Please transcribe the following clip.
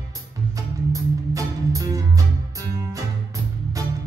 (no speech)